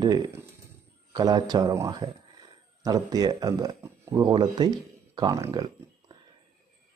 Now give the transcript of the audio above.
கலாச்சாரமாக நடத்திய அந்த ஊர்வலத்தை காணுங்கள்.